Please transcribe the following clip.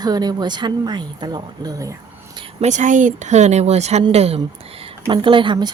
ธอในเวอร์ชั่นใหม่ตลอดเลยอะ ไม่ใช่เธอในเวอร์ชั่นเดิม มันก็เลยทำให้